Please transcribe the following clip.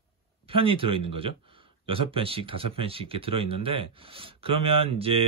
편이 들어있는 거죠. 6편씩, 5편씩 이렇게 들어있는데, 그러면 이제